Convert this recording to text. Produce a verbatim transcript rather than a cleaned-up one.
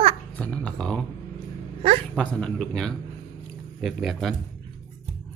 Sana lah kau. Hah? Pas anak duduknya biar kelihatan.